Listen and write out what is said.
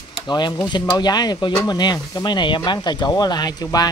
Rồi em cũng xin báo giá cho cô chú mình ha. Cái máy này em bán tại chỗ là 2,3 triệu.